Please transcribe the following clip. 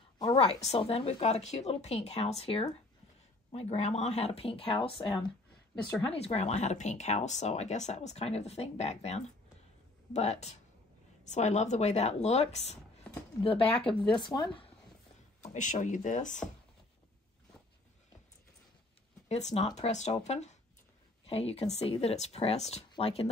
All right, so then we've got a cute little pink house here. My grandma had a pink house and Mr. Honey's grandma had a pink house, so I guess that was kind of the thing back then. But, so I love the way that looks. The back of this one, let me show you this. It's not pressed open. Okay, you can see that it's pressed like in the